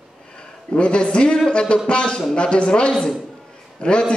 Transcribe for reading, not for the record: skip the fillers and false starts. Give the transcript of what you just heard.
With the zeal and the passion that is rising, let